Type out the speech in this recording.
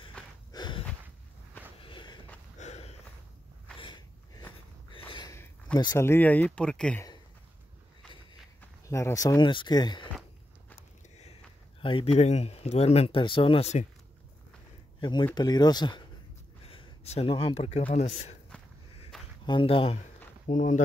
Me salí de ahí porque la razón es que ahí viven, duermen personas y es muy peligroso. Se enojan porque uno anda.